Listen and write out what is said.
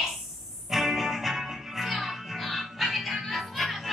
Siap, pakai gerakan.